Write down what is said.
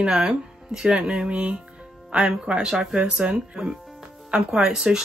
You know, if you don't know me, I am quite a shy person. I'm quite socially